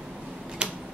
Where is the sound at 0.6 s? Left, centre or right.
Centre.